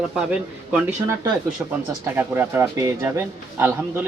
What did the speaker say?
পাবেন। কন্ডিশনারটা 2150 টাকা করে আপনারা পেয়ে যাবেন। আলহামদুলিল্লাহ।